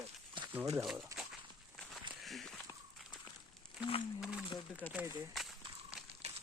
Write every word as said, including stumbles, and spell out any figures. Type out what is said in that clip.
ನೋಡಿದೆ ಅವಾಗ. ದೊಡ್ಡ ಕಥೆ ಇದೆ.